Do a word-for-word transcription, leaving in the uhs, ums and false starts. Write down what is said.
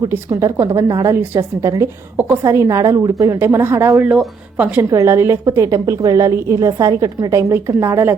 కుట్టించుకుంటారు, కొంతమంది నాడాలు యూస్ చేస్తుంటారండి. ఒక్కోసారి ఈ నాడాలు ఊడిపోయి ఉంటాయి. మన హడావుడిలో ఫంక్షన్కి వెళ్ళాలి, లేకపోతే టెంపుల్కి వెళ్ళాలి, ఇలా శారీ కట్టుకునే టైంలో ఇక్కడ నాడా.